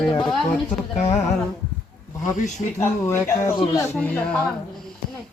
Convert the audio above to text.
আর কতকাল ভাবি শুধু একা বসিয়া।